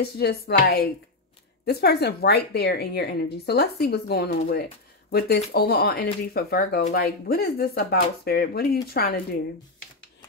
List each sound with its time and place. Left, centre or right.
0.0 s a woman's voice: left